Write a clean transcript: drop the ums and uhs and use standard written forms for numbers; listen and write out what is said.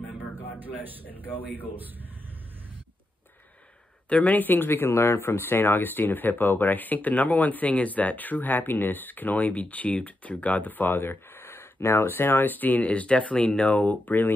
Remember, God bless and go Eagles. There are many things we can learn from St. Augustine of Hippo, but I think the number one thing is that true happiness can only be achieved through God the Father. Now, St. Augustine is definitely no brilliant